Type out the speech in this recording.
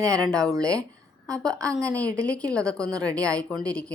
നേരം ഉണ്ടാവുള്ളേ. അപ്പോൾ അങ്ങനെ ഇഡ്ഡലിക്കുള്ളതൊക്കെ ഒന്ന് റെഡി ആയിക്കൊണ്ടിരിക്കുന്നു.